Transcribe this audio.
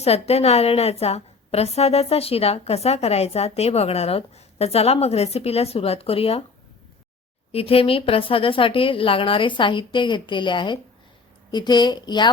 सत्यनारायणाचा प्रसादाचा शिरा कसा करायचा ते बघणार आहोत. तर चला मग रेसिपीला सुरुवात करूया. इथे मी प्रसादासाठी लागणारे साहित्य घेतलेले आहेत. इथे या.